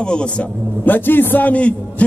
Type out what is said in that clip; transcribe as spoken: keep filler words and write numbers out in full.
На тій самій.